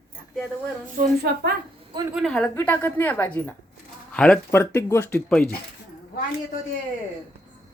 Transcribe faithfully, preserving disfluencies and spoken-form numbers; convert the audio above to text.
टाकते आता वरून. सोनू बाप्पा, कोणी कोणी हळद बी टाकत नाही या भाजीला. हळद प्रत्येक गोष्टीत पाहिजे. वाण येतो ते.